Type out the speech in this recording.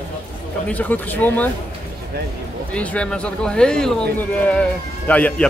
Ik had niet zo goed gezwommen. Het inzwemmen zat ik al helemaal onder de... Ja, je